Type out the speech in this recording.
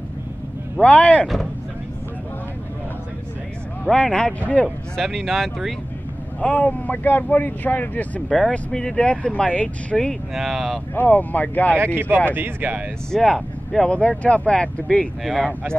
Ryan! Ryan, how'd you do? 79.3. Oh my God, what are you trying to just embarrass me to death in my 8th Street? No. Oh my God. I gotta keep up with these guys. Yeah, well, they're a tough act to beat, you know.